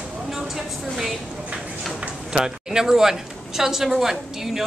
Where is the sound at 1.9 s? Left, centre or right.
Centre.